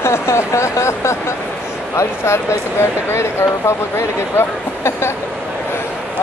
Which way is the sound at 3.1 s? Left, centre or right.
Left.